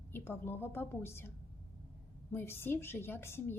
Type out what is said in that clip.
і Павлова бабуся. Ми всі вже як сім'я.